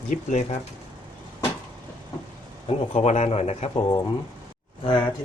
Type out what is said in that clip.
ยิบเลยครับ งั้นผมขอเวลาหน่อยนะครับผม ที